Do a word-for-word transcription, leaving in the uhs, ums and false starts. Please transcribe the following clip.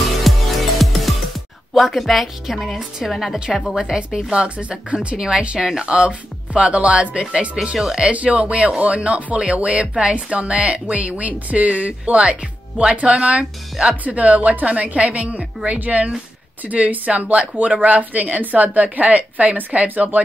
Welcome back, coming in to another Travel with S B Vlogs. Is a continuation of Father Liar's birthday special. As you're aware or not fully aware, based on that, we went to like Waitomo, up to the Waitomo caving region to do some black water rafting inside the ca famous caves of Waitomo.